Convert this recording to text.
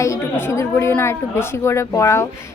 এইটুকু সিঁদুর পরিও না, একটু বেশি করে পরাও।